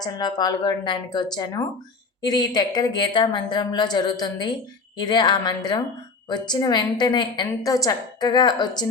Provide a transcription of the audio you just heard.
పాల్గొనడానికి వచ్చాను. ఇది టెక్కలి గీతా మందిరంలో జరుగుతుంది. ఇదే ఆ మందిరం. వచ్చిన వెంటనే ఎంతో చక్కగా వచ్చిన.